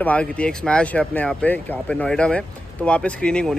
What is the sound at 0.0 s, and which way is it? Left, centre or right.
Speech, centre.